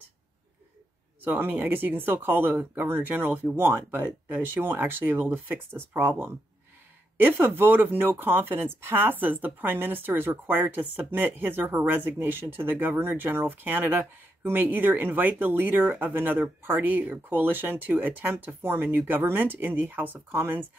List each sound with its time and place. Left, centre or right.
1.2 s speech: right